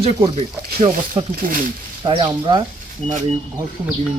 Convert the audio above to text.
যে করবে সে অবস্থাটুকু নেই। তাই আমরা ওনার এই ঘর পুনর্নির্মাণ।